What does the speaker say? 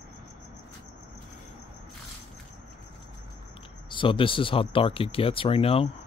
So this is how dark it gets right now.